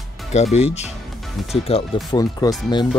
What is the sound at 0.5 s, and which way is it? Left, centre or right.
Speech, left.